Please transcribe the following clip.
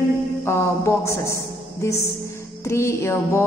Boxes. These three.